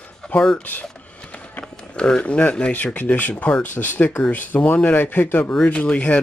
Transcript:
parts, or not nicer condition parts, the stickers. The one that I picked up originally had